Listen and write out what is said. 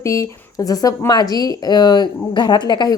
ती जसं माझी घरातल्या काही.